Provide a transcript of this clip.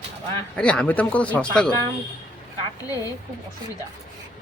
বাবা। আরে আমি তো কত সস্তা গো। পাকা আম কাটলে খুব অসুবিধা।